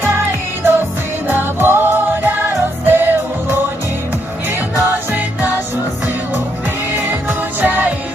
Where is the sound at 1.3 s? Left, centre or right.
Right.